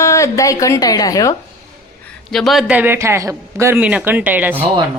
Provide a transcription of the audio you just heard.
બધાય કંટાળ્યા હે હો. જો બધા બેઠા હે, ગરમીના કંટાળ્યા છે. હવાનો.